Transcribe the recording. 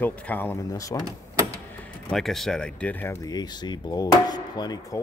Tilt column in this one. Like I said, I did have the AC blows plenty cold.